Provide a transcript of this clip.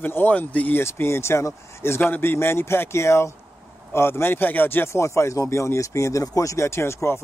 On the ESPN channel is going to be Manny Pacquiao. The Manny Pacquiao Jeff Horn fight is going to be on ESPN. Then, of course, you got Terence Crawford.